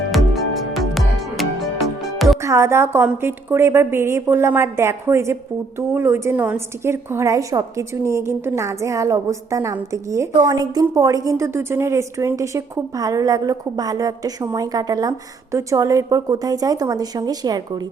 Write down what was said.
তো খাওয়া দাওয়া কমপ্লিট করে এবার বেরিয়ে পড়লাম। আর দেখো এই যে পুতুল, ওই যে ননস্টিকের কড়াই সব কিছু নিয়ে কিন্তু নাজেহাল অবস্থা নামতে গিয়ে। তো অনেকদিন পরে কিন্তু দুজনের রেস্টুরেন্ট এসে খুব ভালো লাগলো, খুব ভালো একটা সময় কাটালাম। তো চলো এরপর কোথায় যাই তোমাদের সঙ্গে শেয়ার করি।